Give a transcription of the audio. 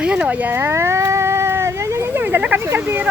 Ayan o, ayan. Ayan, ayan, ayan. May dala kami kaldero.